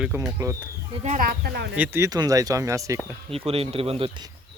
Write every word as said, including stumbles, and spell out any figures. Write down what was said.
मोकळं होतं. हे झाड आता लावलं. इथ इथून जायचो आम्ही असं इकडं, इकडून एंट्री बंद होती.